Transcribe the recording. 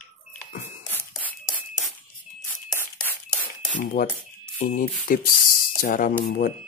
Membuat ini tips cara membuat